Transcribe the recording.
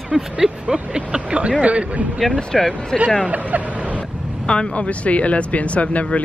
People, I can't do it. You're having a stroke. Sit down. I'm obviously a lesbian, so I've never really